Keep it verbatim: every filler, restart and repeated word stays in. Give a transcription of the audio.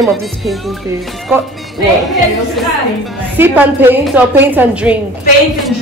Of this painting place? It's called what? Sip and paint or paint and drink? Paint and